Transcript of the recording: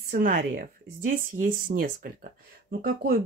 Сценариев здесь есть несколько. Но какой